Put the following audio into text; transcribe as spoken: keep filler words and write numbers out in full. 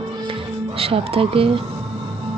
Shabdagi.